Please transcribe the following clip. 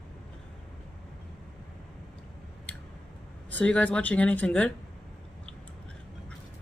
So you guys watching anything good?